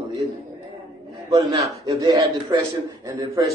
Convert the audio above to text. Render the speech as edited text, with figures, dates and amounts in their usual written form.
Isn't it? But now, if they had depression and depression